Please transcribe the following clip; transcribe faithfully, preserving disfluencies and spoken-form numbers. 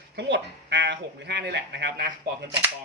ทั้งหมด อาร์ หกหรือ ห้า นี่แหละนะครับนะปอกเงินปอกทอง